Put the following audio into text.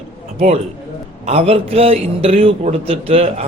അപ്പോൾ അവർക്ക് ഇന്റർവ്യൂ കൊടുത്തിട്ട്.